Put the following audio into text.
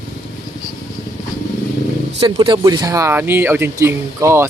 เส้นพุทธบูชานี่เอาจริง ๆ ก็